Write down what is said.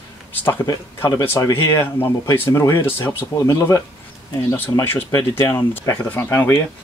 Stuck a bit, cut a bits over here and one more piece in the middle here just to help support the middle of it. And that's going to make sure it's bedded down on the back of the front panel here.